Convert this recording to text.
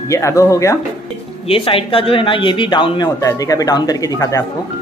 ये अबव हो गया। ये साइड का जो है ना ये भी डाउन में होता है। देखिए अभी डाउन करके दिखाते हैं आपको।